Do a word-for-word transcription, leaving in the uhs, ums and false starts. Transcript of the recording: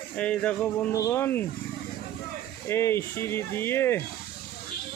এই দেখো বন্ধুগণ, এই সিঁড়ি দিয়ে।